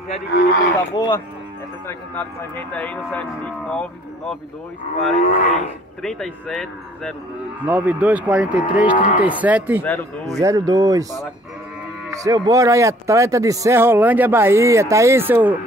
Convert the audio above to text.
Quer adquirir coisa boa? É só entrar em contato com a gente aí no 759 92 43 37 02. 92 43 37 02. 02. Seu Bora aí, atleta de Serrolândia, Bahia. Tá aí, seu.